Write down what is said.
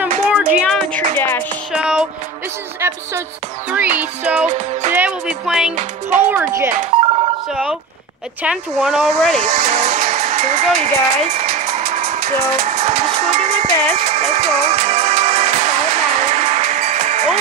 More Geometry Dash. So this is episode 3. So today we'll be playing Polargest. So attempt 1 already. So here we go, you guys. So I'm just gonna do my best. That's all. That's all that matters.